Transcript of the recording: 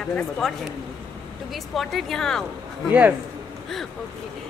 आपका स्पॉट है, to be spotted यहाँ आओ। Yes. Okay.